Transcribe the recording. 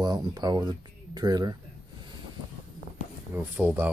Out and power the trailer. It'll fold out.